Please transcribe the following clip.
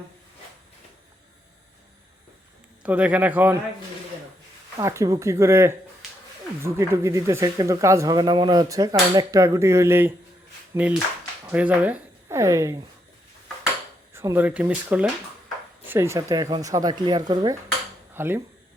তো দেখেন এখন আঁকি বুকি করে ঝুঁকি টুকি দিতেছে, কিন্তু কাজ হবে না মনে হচ্ছে, কারণ একটা গুটি হইলেই নীল হয়ে যাবে। এই সুন্দর একটি মিস করলেন, সেই সাথে এখন সাদা ক্লিয়ার করবে হালিম।